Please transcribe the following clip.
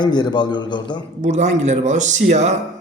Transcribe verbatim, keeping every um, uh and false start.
Hangileri bağlıyoruz orada? Burada hangileri var? Siyah,